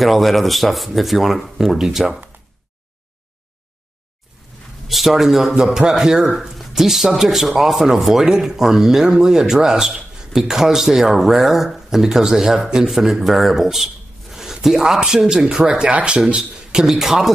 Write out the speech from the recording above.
At all that other stuff if you want more detail. Starting the prep here, these subjects are often avoided or minimally addressed because they are rare and because they have infinite variables. The options and correct actions can be complicated.